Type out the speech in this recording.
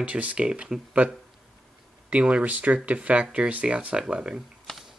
To escape, but the only restrictive factor is the outside webbing.